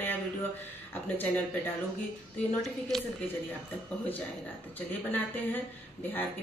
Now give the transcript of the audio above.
नया वीडियो अपने चैनल पर डालूंगी तो ये नोटिफिकेशन के जरिए आप तक पहुंच जाएगा। तो चलिए बनाते हैं बिहार के।